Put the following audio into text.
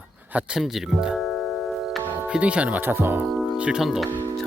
하챔질입니다. 피딩 시간에 맞춰서 실천도.